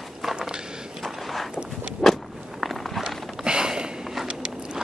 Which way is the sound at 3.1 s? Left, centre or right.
Centre.